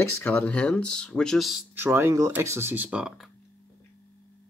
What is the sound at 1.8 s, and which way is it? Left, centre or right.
Speech, right.